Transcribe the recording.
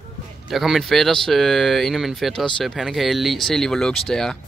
Der kom en af min fætters pandekage lige. Se lige, hvor luks det er.